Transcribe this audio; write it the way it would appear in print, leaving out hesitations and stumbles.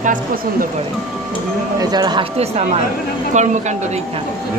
কাজ পছন্দ করে। এই যারা হাসতেছে আমার কর্মকাণ্ড দেখা।